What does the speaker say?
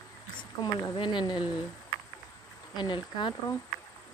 Así como la ven en el carro.